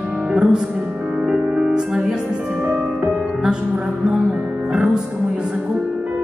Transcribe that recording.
Русской словесности, нашему родному русскому языку.